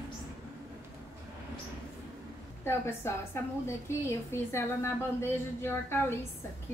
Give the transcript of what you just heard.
Então, pessoal, essa muda aqui, eu fiz ela na bandeja de hortaliça, que